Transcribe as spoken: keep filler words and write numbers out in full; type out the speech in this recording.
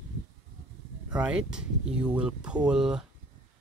Right, you will pull.